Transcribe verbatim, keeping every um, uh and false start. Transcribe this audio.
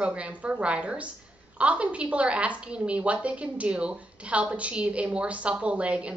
Program for riders. Often people are asking me what they can do to help achieve a more supple leg in